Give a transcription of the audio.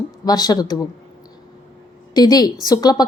వర్ష ఋతువు. తిథి శుక్లపక్ష.